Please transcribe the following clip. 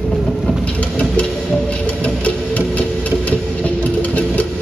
(no speech)